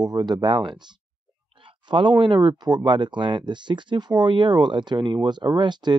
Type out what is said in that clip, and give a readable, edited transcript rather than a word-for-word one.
Over the balance. Following a report by the client, the 64-year-old attorney was arrested.